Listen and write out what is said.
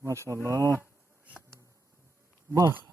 Maşallah. Bak.